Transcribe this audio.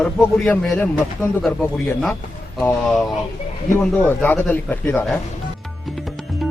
ಗರ್ಭಗುಡಿಯ ಮೇಲೆ ಮತ್ತೊಂದು ಗರ್ಭಗುಡಿಯನ್ನ ಈ ಒಂದು ಜಾಗದಲ್ಲಿ ಕಟ್ಟಿದ್ದಾರೆ.